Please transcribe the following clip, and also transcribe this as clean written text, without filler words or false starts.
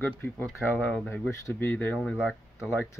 Good people, Kalel, they wish to be, they only lack the like to.